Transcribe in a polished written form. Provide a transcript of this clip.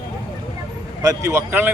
ప్రతి ఒక్కరిని.